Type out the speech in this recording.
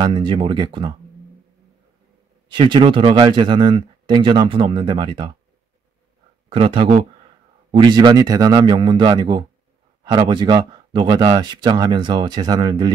않는지 모르겠구나. 실제로 돌아갈 재산은 땡전 한 푼 없는데 말이다. 그렇다고 우리 집안이 대단한 명문도 아니고 할아버지가 노가다 십장하면서 재산을 늘리.